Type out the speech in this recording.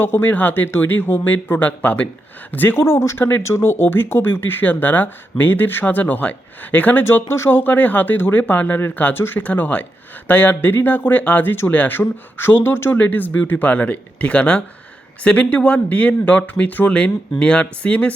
রকমের হাতের তৈরি হোমমেড প্রোডাক্ট পাবেন। যে কোনো অনুষ্ঠানের জন্য অভিজ্ঞ বিউটিশিয়ান দ্বারা মেয়েদের সাজানো হয়। এখানে যত্ন সহকারে হাতে ধরে পার্লারের কাজও শেখানো হয়। তাই আর দেরি না করে আজই চলে আসুন সৌন্দর্য লেডিস বিউটি পার্লারে। ঠিকানা 71 DN. Mitra Lane, near CMS.